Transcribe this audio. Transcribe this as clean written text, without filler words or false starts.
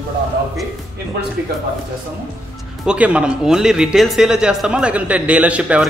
కూడా Dolby input speaker party చేస్తాము. Okay, మనం ఓన్లీ రిటైల్ సేలే చేస్తామా లేకుంటే డీలర్షిప్ ఎవరికి?